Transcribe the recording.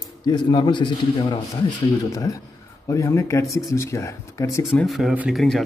ये normal CCTV camera होता है, इसका यूज होता है। और ये हमने कैट 6 यूज किया है। तो कैट 6 में फ्लिकरिंग ज़्यादा।